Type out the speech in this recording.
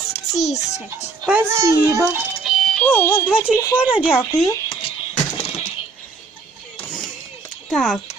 Тисяч. Спасибо. О, у вас два телефона, дякую. Так.